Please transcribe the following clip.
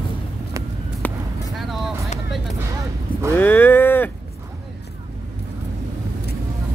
អេ។